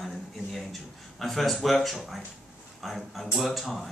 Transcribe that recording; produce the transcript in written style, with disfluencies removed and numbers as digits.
In The Angel. My first workshop, I worked hard.